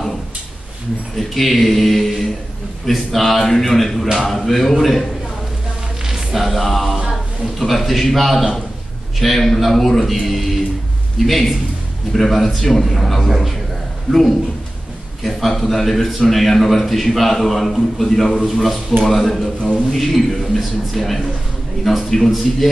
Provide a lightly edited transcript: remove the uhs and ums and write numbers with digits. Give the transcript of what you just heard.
Perché questa riunione dura 2 ore, è stata molto partecipata, c'è un lavoro di mesi di preparazione, c'è un lavoro lungo che è fatto dalle persone che hanno partecipato al gruppo di lavoro sulla scuola dell'ottavo municipio, che ha messo insieme i nostri consiglieri.